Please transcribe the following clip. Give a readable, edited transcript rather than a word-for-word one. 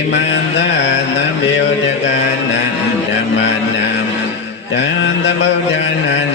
Vīmaṃsasampayuttakānaṃ dhammānaṃ taṃsamuṭṭhānānañca